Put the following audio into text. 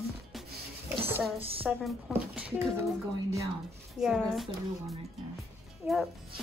It says 7.2. Because it was going down. Yeah. So that's the real one right there. Yep.